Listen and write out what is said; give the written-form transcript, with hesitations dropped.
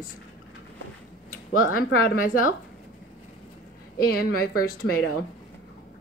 Well, I'm proud of myself and my first tomato.